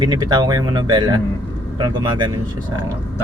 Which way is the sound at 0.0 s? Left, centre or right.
Centre.